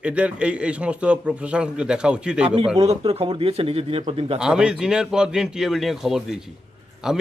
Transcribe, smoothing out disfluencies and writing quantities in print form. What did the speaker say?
এদের এই সমস্ত প্রশাসনকে দেখা উচিত এই আপনি কি বন দপ্তরে খবর দিয়েছেন এই যে দিনের পর দিন গাছ কাটা হচ্ছে? আমি দিনের পর দিন টিএ বিল্ডিংয়ে খবর দিয়েছি। আমি।